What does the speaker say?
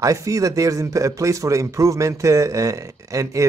I feel that there's a place for the improvement and